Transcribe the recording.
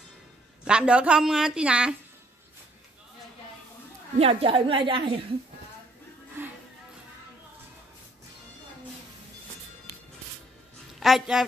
Làm được không Tina? Nhờ trời cũng lai ra.